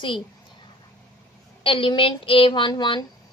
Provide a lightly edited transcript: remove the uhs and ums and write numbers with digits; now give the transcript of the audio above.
See, element A11.